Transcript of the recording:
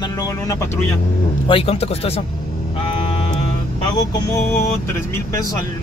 Luego en una patrulla. Oye, ¿cuánto costó eso? Pago como 3,000 pesos al